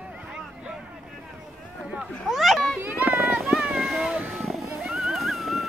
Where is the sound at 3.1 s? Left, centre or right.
Centre.